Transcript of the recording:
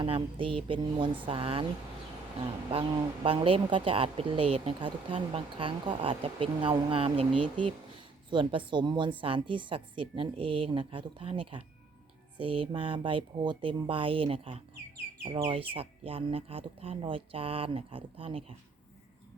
นำตีเป็นมวลสาร บางเล่มก็จะอาจเป็นเลสนะคะ ทุกท่านบางครั้งก็อาจจะเป็นเงางามอย่างนี้ที่ ส่วนผสมมวลสารที่ศักดิ์สิทธิ์นั่นเองนะคะ ทุกท่านเนี่ยค่ะ เสมาใบโพเต็มใบนะคะ รอยสักยันต์นะคะ ทุกท่านรอยจานนะคะ ทุกท่านเนี่ยค่ะ